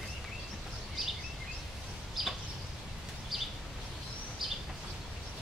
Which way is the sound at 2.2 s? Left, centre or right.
Centre.